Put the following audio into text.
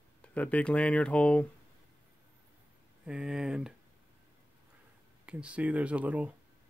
To that big lanyard hole, and you can see there's a little